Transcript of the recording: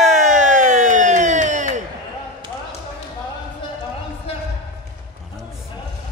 バランス。